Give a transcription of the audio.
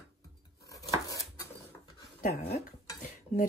Так.